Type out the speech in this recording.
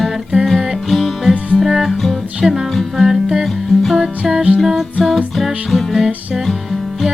Wartę i bez strachu trzymam wartę, chociaż nocą strasznie w lesie.